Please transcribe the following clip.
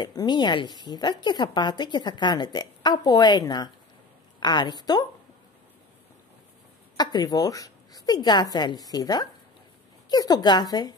Μία αλυσίδα και θα πάτε και θα κάνετε από ένα άριχτο ακριβώς στην κάθε αλυσίδα και στον κάθε.